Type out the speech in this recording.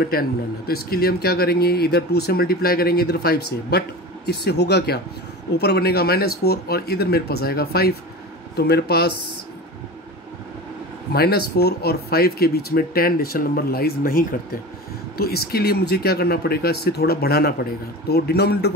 10 बनाना है। तो इसके लिए हम क्या करेंगे, इधर 2 से मल्टीप्लाई करेंगे, इधर 5 से, बट इससे होगा क्या, ऊपर बनेगा -4 और इधर मेरे पास आएगा 5। तो मेरे पास -4 और 5 के बीच में 10 rational number lies नहीं करते। तो इसके लिए मुझे क्या करना पड़ेगा, इससे थोड़ा बढ़ाना पड़ेगा। तो डिनोमिनेटर।